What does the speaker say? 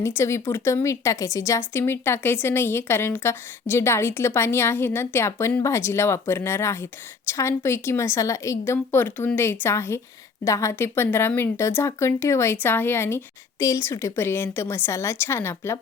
आणि चवीपुरतं मीठ टाकायचे. जास्ती मीठ टाकायचं नाही आहे, कारण का जे डाळीतलं पाणी आहे ना ते आपण भाजीला वापरणार आहेत. छानपैकी मसाला एकदम परतून द्यायचा आहे. 10 ते 15 मिनटं झाकण ठेवायचं आहे आणि तेल सुटेपर्यंत मसाला छान आपला.